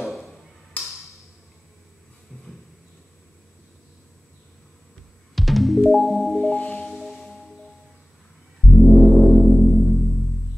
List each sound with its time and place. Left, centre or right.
0.0 s a sound: centre
0.8 s a sound: left
5.3 s music: centre
6.4 s music: centre
6.9 s music: centre
8.7 s music: centre